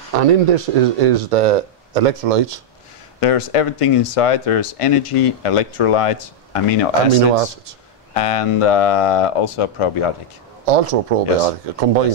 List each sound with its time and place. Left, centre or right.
0.1 s speech: right
3.2 s speech: left
10.6 s speech: right